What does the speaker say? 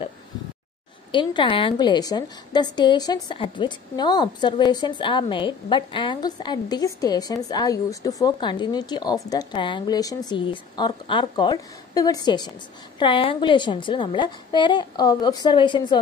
In triangulation, the stations at which no observations are made but angles at these stations are used for continuity of the triangulation series are called pivot stations. Triangulations നമ്മൾ വേറെ observations.